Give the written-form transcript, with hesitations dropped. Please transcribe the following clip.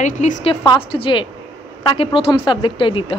Merit লিস্টে first যে, তাকে প্রথম সাবজেক্টটাই দিতে।